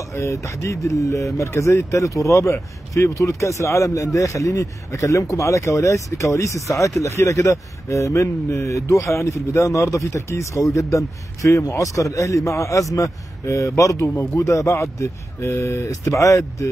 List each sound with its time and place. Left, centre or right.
0.1 s speech: left